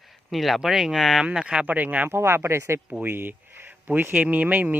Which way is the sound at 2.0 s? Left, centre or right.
Right.